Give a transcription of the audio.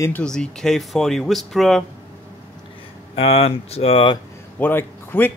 Into the K40 Whisperer. And what I